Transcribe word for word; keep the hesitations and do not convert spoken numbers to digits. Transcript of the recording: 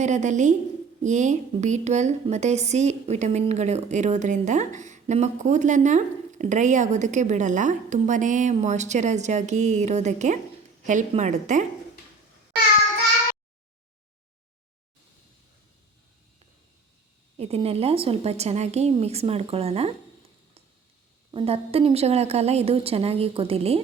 ವೆರಾದಲ್ಲಿ A, B twelve ಮತ್ತು C ವಿಟಮಿನ್ಗಳು ಇರೋದ್ರಿಂದ ನಮ್ಮ ಕೂದಲನ್ನು ಡ್ರೈ ಆಗೋದಕ್ಕೆ ಬಿಡಲ್ಲ, ತುಂಬಾ ಮಾಯ್ಶ್ಚರೈಸ್ ಆಗಿ ಇರೋದಕ್ಕೆ ಹೆಲ್ಪ್ ಮಾಡುತ್ತೆ. ಇದನ್ನೆಲ್ಲ ಸ್ವಲ್ಪ ಚೆನ್ನಾಗಿ ಮಿಕ್ಸ್ ಮಾಡ್ಕೊಳ್ಳೋಣ. ಒಂದು ಹತ್ತು ನಿಮಿಷಗಳ ಕಾಲ ಇದು ಚೆನ್ನಾಗಿ ಕುದೀಲಿ.